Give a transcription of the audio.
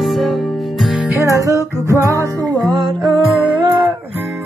And I look across the water.